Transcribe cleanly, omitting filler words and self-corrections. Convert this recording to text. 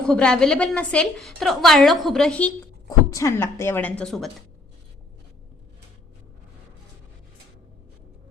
खोबरं अवेलेबल नसेल तर वाळलं खोबरं ही खूप छान लागतं या वड्यांच्या सोबत.